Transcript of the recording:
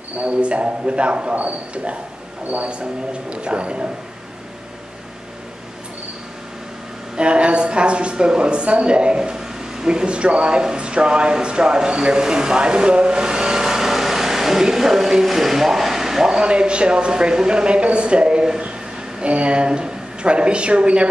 And I always add without God to that. Our life's unmanageable without Him. And as Pastor spoke on Sunday, we can strive and strive and strive to do everything by the book and be perfect and walk on eggshells, afraid we're going to make a mistake, and try to be sure we never